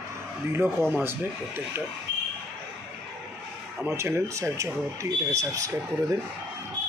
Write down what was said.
বিলও কম আসবে প্রত্যেকটা। আমার চ্যানেল সাহেব চক্রবর্তী, এটাকে সাবস্ক্রাইব করে দেন।